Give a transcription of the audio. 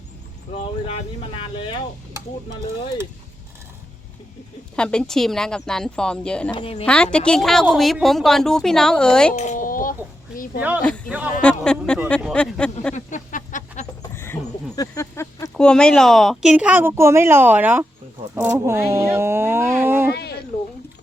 รอเวลานี้มานานแล้ว พูดมาเลย ทำเป็นชิมนะกับนันฟอร์มเยอะนะ ฮะ จะกินข้าวก็หวีผมก่อนดูพี่น้องเอ๋ย โอ้มีผม เดี๋ยวเดี๋ยวออก กลัวไม่หล่อ กินข้าวก็กลัวไม่หล่อเนาะ โอ้โห หลง